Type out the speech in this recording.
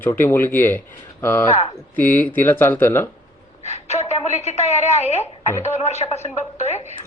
छोटी मुलगी आहे, तिला चालतं ना? छोट्या मुलीची तयारी आहे, आम्ही 2 वर्षापासून बघतोय.